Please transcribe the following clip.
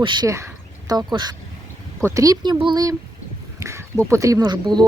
Гроші також потрібні були, бо потрібно ж було.